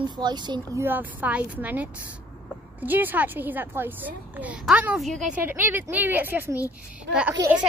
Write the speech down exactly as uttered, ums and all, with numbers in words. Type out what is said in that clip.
Voice saying you have five minutes. Did you just actually hear that voice? Yeah, yeah. I don't know if you guys heard it. Maybe, maybe it's just me. But okay, it's